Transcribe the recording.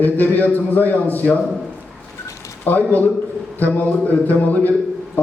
Edebiyatımıza yansıyan Ayvalık temalı bir